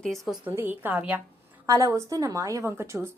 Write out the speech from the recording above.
తీసుకొస్తుంది కావ్య. అలా వస్తున్న మాయ వంక చూస్తూ.